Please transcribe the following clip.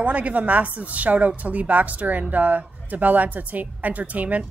I want to give a massive shout out to Lee Baxter and DiBella Entertainment.